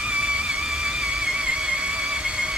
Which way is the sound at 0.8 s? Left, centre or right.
Centre.